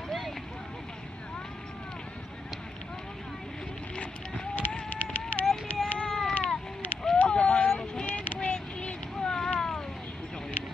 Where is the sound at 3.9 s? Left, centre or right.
Left.